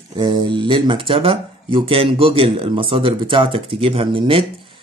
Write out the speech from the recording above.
للمكتبة. You can Google، المصادر بتاعتك تجيبها من النت.